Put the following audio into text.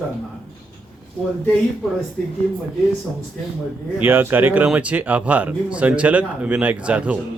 कोणत्याही परिस्थितीमध्ये संस्थेमध्ये या कार्यक्रमाचे आभार संचालक विनायक जाधव.